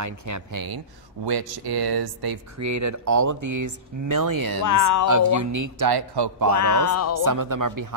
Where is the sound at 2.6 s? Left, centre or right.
Right.